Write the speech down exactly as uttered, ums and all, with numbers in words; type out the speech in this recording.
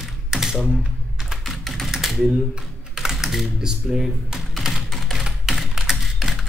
Sum will be displayed.